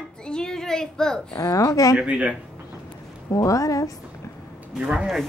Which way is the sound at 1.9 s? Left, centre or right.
Right.